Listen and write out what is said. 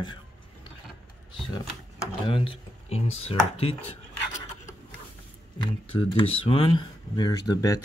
So don't insert it into this one. Where's the battery?